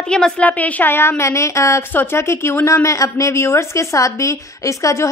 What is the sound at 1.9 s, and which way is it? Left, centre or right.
Speech, left.